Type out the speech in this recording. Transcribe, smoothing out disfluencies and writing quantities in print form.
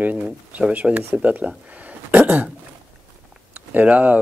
J'avais choisi cette date-là. Et là,